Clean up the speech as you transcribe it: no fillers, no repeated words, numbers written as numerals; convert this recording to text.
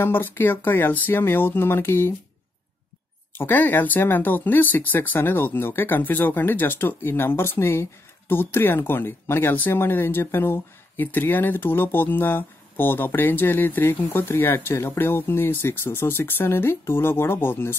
నెంబర్స్కి యొక్క ఎల్సిఎం ఏమవుతుంది మనకి? ఓకే, ఎల్సిఎం ఎంత అవుతుంది? 6x అనేది అవుతుంది. ఓకే, కన్ఫ్యూజ్ అవ్వకండి, జస్ట్ ఈ నెంబర్స్ని 2 3 అనుకోండి. మనకి ఎల్సిఎం అనేది ఏం చెప్పాను, ఈ 3 అనేది 2లో పోతుందా? పోదు. అప్పుడు ఏం చేయాలి? 3కి ఇంకో 3 యాడ్ చేయాలి. అప్పుడు ఏమవుతుంది? 6. సో 6 అనేది 2లో కూడా పోతుంది.